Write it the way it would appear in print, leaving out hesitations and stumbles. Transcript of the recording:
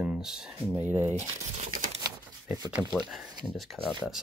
And made a paper template and just cut out that.